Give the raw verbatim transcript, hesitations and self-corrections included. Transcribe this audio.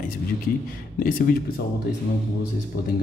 Mais vídeo aqui. Nesse vídeo, pessoal, vou estar ensinando como vocês podem